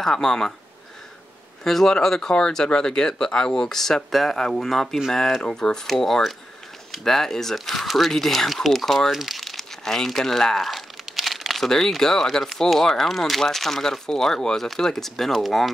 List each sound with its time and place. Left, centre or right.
0.0 s speech: centre
1.6 s speech: centre
9.1 s crumpling: centre
11.7 s speech: centre